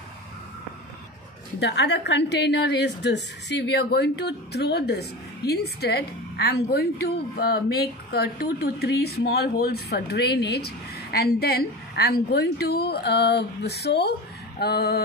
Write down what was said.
The other container is this. See, we are going to throw this. Instead, I am going to make 2 to 3 small holes for drainage, and then I am going to sow